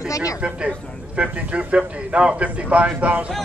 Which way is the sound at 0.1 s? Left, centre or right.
Left.